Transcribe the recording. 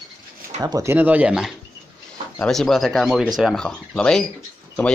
Ah, pues tiene dos yemas. A ver si puedo acercar el móvil que se vea mejor. ¿Lo veis? Como